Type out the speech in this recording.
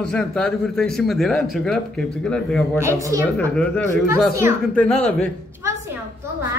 Sentado e o guri tá em cima dele. Ah, não sei o que lá, porque não sei o que lá, tem a voz da os assuntos que não tem nada a ver. Tipo assim, ó, tô lá.